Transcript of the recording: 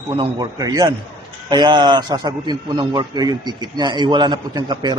Po ng worker yan. Kaya sasagutin po ng worker yung ticket niya. Eh wala na po siyang kapera.